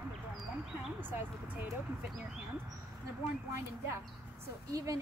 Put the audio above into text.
They're born 1 pound, the size of a potato, can fit in your hand. And they're born blind and deaf. So even